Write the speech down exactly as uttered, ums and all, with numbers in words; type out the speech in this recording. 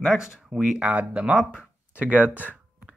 Next, we add them up to get